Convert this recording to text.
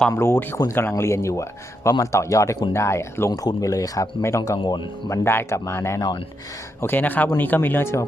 ความรู้ที่คุณกำลังเรียนอยู่อะว่ามันต่อยอดให้คุณได้อะลงทุนไปเลยครับ ไม่ต้องกังวลมันได้กลับมาแน่นอน โอเคนะครับ วันนี้ก็มีเรื่องจะมา